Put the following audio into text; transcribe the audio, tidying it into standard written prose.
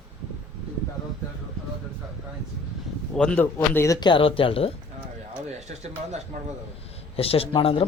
ಇದಕ್ಕೆ 62, 62 ಕಾಯಿನ್ಸ್. ಒಂದು ಒಂದು ಇದಕ್ಕೆ 62. ಹಾಂ, ಯಾವುದು ಎಷ್ಟೆಷ್ಟು ಮಾಡೋದು ಅಷ್ಟು ಮಾಡ್ಬೋದು. ಎಷ್ಟೆಷ್ಟು ಮಾಡಂದ್ರೆ.